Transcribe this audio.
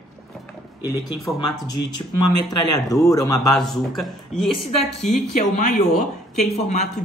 Ele aqui é em formato de tipo uma metralhadora, uma bazuca. E esse daqui, que é o maior, que é em formato